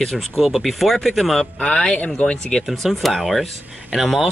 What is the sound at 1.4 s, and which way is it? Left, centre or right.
Speech, left.